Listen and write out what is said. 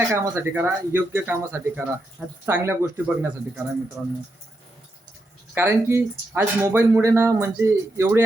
कामासाठी करा, योग्य कामासाठी करा आणि चांगल्या गोष्टी बघण्यासाठी करा मित्रांनो. कारण की आज मोबाईलमुळे ना म्हणजे एवढे.